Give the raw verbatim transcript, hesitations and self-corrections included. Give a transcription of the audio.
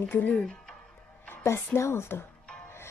Gülüm, bəs nə oldu?